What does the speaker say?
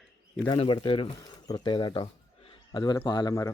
ഇതാണ് ഇവിടുത്തെ ഒരു പ്രത്യേകത കേട്ടോ. അതുപോലെ പാലമരം.